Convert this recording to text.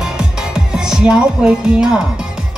小过去啊。